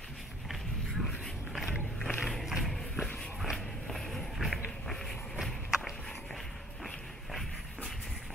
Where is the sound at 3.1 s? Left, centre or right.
Left.